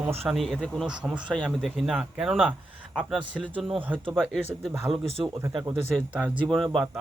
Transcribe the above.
সমস্যা নেই, এতে কোনো সমস্যাই আমি দেখি না। কেননা আপনার ছেলের জন্য হয়তোবা এর সাথে ভালো কিছু অপেক্ষা করতেছে তার জীবনে বা।